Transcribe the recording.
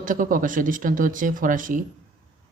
উপত্যকা ককাসের দৃষ্টান্ত হচ্ছে ফরাসি।